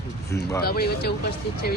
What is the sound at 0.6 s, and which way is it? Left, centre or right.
Speech, left.